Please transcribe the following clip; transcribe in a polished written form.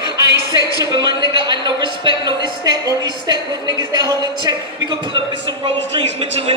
I ain't set tripping, my nigga. I know respect, no this stat. Only step with niggas that hold a check. We can pull up in some Rose Dreams, Mitchell and